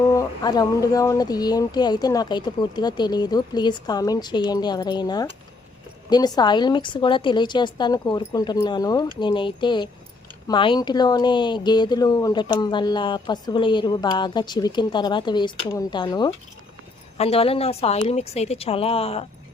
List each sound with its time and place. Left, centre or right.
0.1 s speech: centre